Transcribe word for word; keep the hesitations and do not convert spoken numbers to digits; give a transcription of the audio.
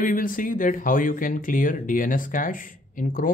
We will see that how you can clear D N S cache in Chrome.